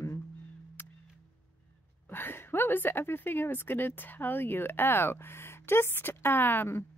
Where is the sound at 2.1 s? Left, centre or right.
Left.